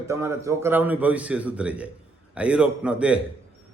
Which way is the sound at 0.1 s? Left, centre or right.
Centre.